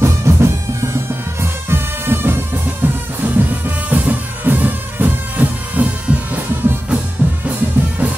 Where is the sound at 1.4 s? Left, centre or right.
Right.